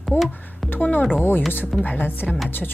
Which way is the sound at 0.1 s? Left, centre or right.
Left.